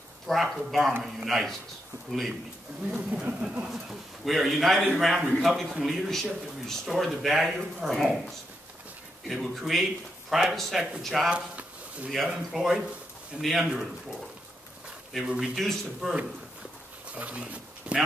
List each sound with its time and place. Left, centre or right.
0.3 s a man's voice: centre
3.7 s a man's voice: centre
11.2 s a sound: centre
12.1 s a man's voice: centre
15.2 s a man's voice: centre
17.1 s speech: centre